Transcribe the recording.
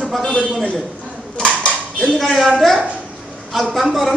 పక్కన పెట్టుకుని వెళ్ళారు. ఎందుకయ్యా అంటే వాళ్ళు తంతారని.